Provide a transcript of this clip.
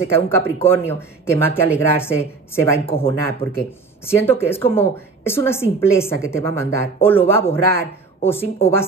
Que hay un Capricornio que más que alegrarse se va a encojonar, porque siento que es como, es una simpleza que te va a mandar, o lo va a borrar, o va a